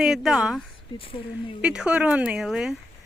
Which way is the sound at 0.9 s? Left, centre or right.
Left.